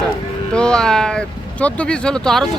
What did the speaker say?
তো 14 পিস হলো, তো আরও তো।